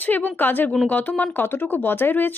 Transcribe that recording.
এবং কাজের গুণগত মান কতটুকু বজায় রয়েছে।